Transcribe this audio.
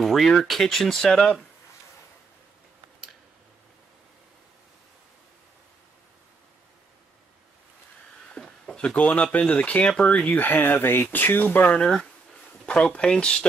Rear kitchen setup. So going up into the camper, you have a 2-burner propane stove.